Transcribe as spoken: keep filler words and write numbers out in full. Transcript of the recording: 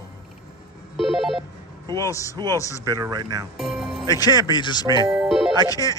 Who else? Who else is bitter right now? It can't be just me. I can't.